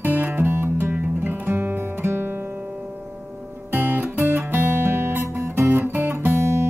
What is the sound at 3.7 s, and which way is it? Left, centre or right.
Music, right.